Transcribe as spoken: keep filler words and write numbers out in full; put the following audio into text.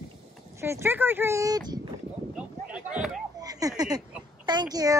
Trick or treat! Thank you.